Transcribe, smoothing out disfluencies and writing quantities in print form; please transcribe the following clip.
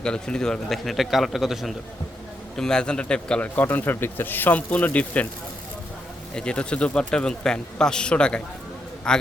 Collection নিতে পারবেন। দেখেন এটা কালারটা কত সুন্দর, একটু magenta type colour, cotton ফ্যাব্রিক্সের, সম্পূর্ণ ডিফারেন্ট। এই যেটা হচ্ছে দোপাট্টা এবং প্যান্ট, 500 টাকায়।